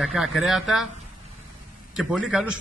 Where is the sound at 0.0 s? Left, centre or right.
Centre.